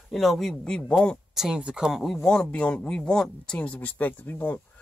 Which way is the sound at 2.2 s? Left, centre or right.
Centre.